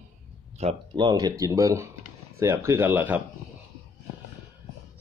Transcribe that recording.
ครับ ลองเฮ็ดกินเบิ่ง แซ่บคือกันล่ะครับ